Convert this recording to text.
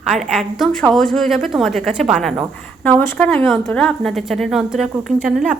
আর একদম সহজ হয়ে যাবে তোমাদের কাছে বানানো। নমস্কার, আমি অন্তরা, আপনাদের চ্যানেল অন্তরা কুকিং চ্যানেলে।